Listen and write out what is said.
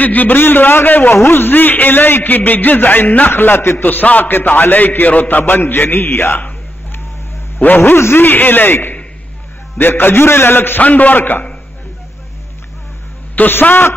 جبريل راغی، وهزي الیک بجذع النخلة تساقط علیک رطبا جنیا. وهزي الیک، د قجور لک سند ورکا، تساقط.